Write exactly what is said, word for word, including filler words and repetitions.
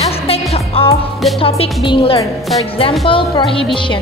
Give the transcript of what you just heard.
Aspect of the topic being learned, for example, prohibition.